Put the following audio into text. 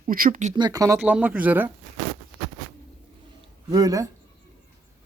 Uçup gitmek, kanatlanmak üzere. Böyle.